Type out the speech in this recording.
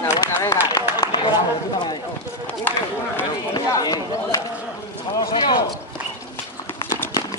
Buena, venga.